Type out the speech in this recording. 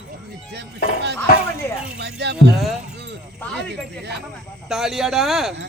தாலியாடா.